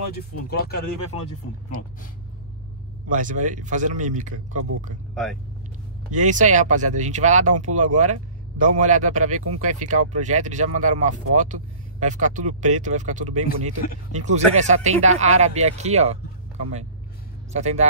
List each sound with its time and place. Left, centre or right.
3.1 s speech: right
5.1 s speech: centre
6.1 s speech: right
13.2 s speech: right
14.1 s speech: right
17.5 s speech: right